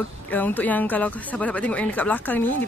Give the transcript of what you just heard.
Untuk yang kalau sahabat-sahabat tengok yang dekat belakang ni, dia